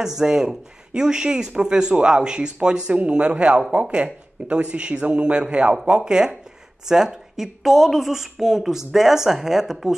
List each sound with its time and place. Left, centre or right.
0.0 s a man's voice: centre